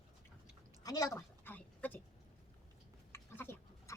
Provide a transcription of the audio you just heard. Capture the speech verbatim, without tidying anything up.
바닐라가 더 맛있어. 사실. 그치? 어, 사실.